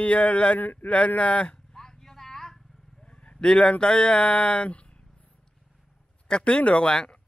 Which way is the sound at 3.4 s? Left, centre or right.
Centre.